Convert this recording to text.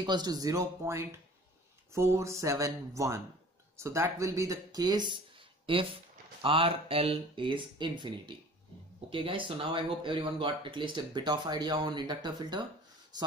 Equals to 0.471. So that will be the case if RL is infinity. Okay guys, so now I hope everyone got at least a bit of idea on inductor filter. So